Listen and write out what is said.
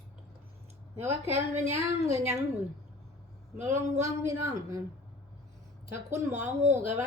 แต่ว่าแขนเป็นหยังก็หยังหุ่น บ่ต้องห่วงพี่น้อง ถ้าคุณหมอฮู้ก็ว่